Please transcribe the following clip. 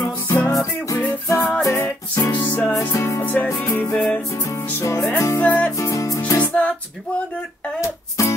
Grow stubby without exercise. A teddy bear, short and fat, just not to be wondered at.